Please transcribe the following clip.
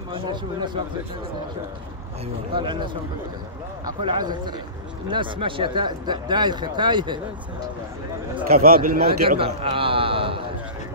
شوف الناس واقفة. أيوه. طالع الناس واقفة. أقول عايزة الناس ماشية دايخه تايهه. كفى بالموت عبرة.